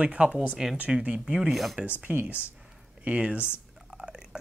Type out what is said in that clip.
Couples into the beauty of this piece is